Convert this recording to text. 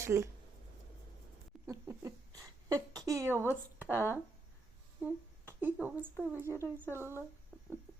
আসলি। কি অবস্থা, কি অবস্থা বসে রয়েছে আল্লাহ।